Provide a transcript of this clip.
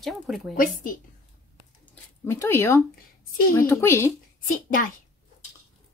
Mettiamo pure quelli. Questi. Metto io? Sì. Metto qui? Sì, dai.